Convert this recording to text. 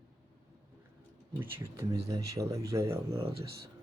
Bu çiftimizden inşallah güzel yavrular alacağız.